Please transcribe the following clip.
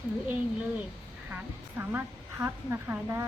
ถือเองเลยนะคะสามารถพับนะคะได้